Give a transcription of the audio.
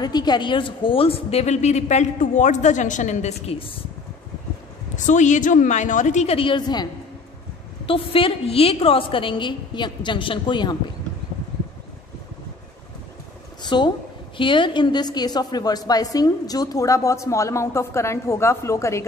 Carriers holes, they will be repelled towards the junction in this case. So ये जो minority carriers हैं, तो फिर ये क्रॉस करेंगे जंक्शन को यहाँ पे। So here in this case of reverse biasing, जो थोड़ा बहुत small amount of current होगा, फ्लो करेगा।